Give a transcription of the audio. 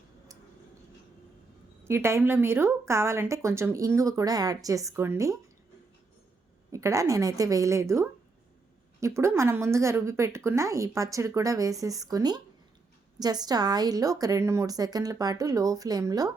ఈ టైంలో మీరు కావాలంటే కొంచెం ఇంగువ కూడా యాడ్ చేసుకోండి. ఇక్కడ నేనైతే వేయలేదు. ఇప్పుడు మనం ముందుగా రుబ్బి పెట్టుకున్న ఈ పచ్చడి కూడా వేసేసుకుని జస్ట్ ఆయిల్లో ఒక 2-3 సెకండ్ల పాటు లో ఫ్లేమ్లో.